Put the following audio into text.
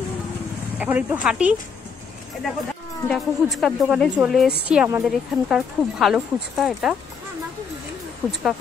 এখন একটু হাঁটি। দেখো ফুচকার দোকানে চলে এসেছি, আমাদের এখানকার খুব ভালো ফুচকা এটা। ফুচকা।